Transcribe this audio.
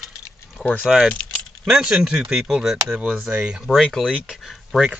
Of course, I had mentioned to people that there was a brake leak, brake